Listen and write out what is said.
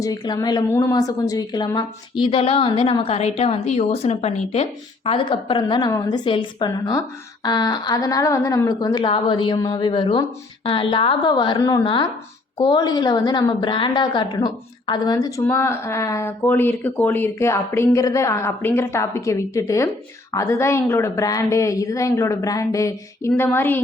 விற்கலாமா, இல்லை 3 மாத குஞ்சு விற்கலாமா, இதெல்லாம் வந்து நம்ம கரெக்டாக வந்து யோசனை பண்ணிவிட்டு அதுக்கப்புறம் தான் நம்ம வந்து சேல்ஸ் பண்ணணும். அதனால் வந்து நம்மளுக்கு வந்து லாபம் அதிகமாகவே வரும். லாபம் வரணுன்னா கோழிகளை வந்து நம்ம பிராண்டாக காட்டணும். அது வந்து சும்மா கோழி இருக்குது கோழி இருக்குது அப்படிங்கிற டாப்பிக்கை விட்டுட்டு, அதுதான் எங்களோட பிராண்டு, இதுதான் எங்களோட பிராண்டு, இந்த மாதிரி.